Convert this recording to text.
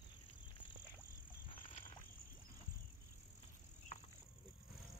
(no speech)